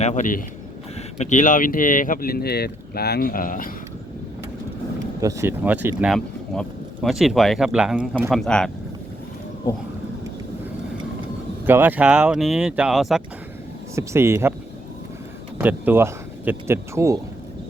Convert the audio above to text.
แล้วพอดี เมื่อกี้รอวินเทครับวินเทล้าง ตัวฉีดหัวฉีดน้ำหัวฉีดไหวครับล้างทำความสะอาด โอ้ กะว่าเช้านี้จะเอาสัก14ครับ7ตัว7คู่